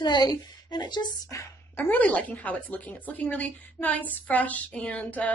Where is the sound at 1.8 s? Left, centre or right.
Left.